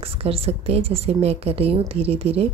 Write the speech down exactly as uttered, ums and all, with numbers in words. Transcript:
कर सकते हैं, जैसे मैं कर रही हूँ धीरे धीरे।